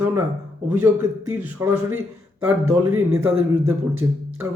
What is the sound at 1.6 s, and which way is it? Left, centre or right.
Speech, centre.